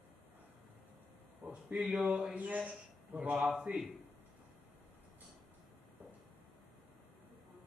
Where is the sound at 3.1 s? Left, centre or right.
Right.